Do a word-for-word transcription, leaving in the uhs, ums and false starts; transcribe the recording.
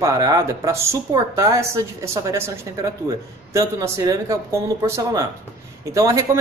Preparada para suportar essa, essa variação de temperatura, tanto na cerâmica como no porcelanato. Então a recomendação